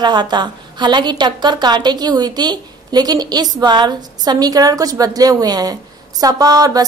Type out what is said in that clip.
रहा था। हालांकि टक्कर कांटे की हुई थी, लेकिन इस बार समीकरण कुछ बदले हुए हैं। सपा और।